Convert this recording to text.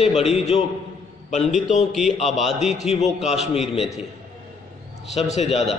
बड़ी जो पंडितों की आबादी थी वो कश्मीर में थी, सबसे ज़्यादा।